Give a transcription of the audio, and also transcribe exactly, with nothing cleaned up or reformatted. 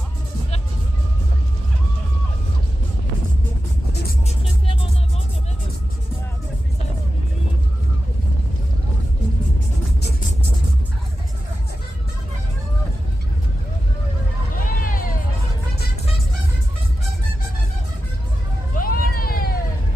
Je préfère en avant quand même.